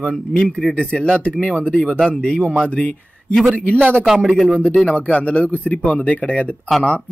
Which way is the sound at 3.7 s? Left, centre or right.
Right.